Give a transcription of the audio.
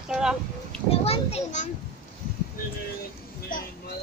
Tara. The one thing, Mom.